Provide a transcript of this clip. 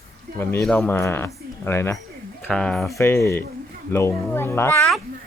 วันนี้เรามาอะไรนะ คาเฟ่ หลงรัก